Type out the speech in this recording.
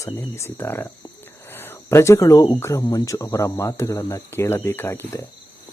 ನೇಮಿಸಿದ್ದಾರೆ. ಪ್ರಜೆಗಳು ಉಗ್ರಂ ಮಂಜು ಅವರ ಮಾತುಗಳನ್ನು ಕೇಳಬೇಕಾಗಿದೆ.